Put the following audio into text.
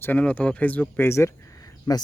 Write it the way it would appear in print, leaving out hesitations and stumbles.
Channel অথবা Facebook পেজের।